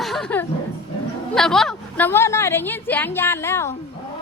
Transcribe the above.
นะโมนะโมน้อยได้ยินเสียงยานแล้ว